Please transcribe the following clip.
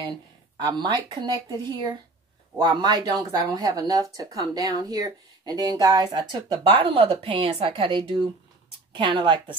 And I might connect it here, or I might don't, because I don't have enough to come down here. And then, guys, I took the bottom of the pants, like how they do kind of like the